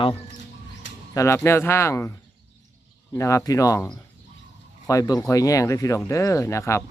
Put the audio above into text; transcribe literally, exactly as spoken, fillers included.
เอา สำหรับแนวทาง นะครับ พี่น้อง คอยเบิ่งคอยแย่งด้วยพี่น้องเด้อนะครับ